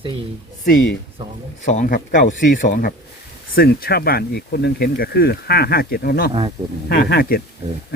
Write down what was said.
4 4 2 2ครับ942ครับ ซึ่งชาวบ้านอีกคนหนึ่งเห็นก็คือ557ครับเนาะ 5 7 557 เออ